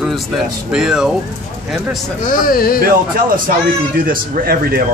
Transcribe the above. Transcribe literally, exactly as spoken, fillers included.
Than Yes, Bill Henderson. Bill, tell us how we can do this every day of our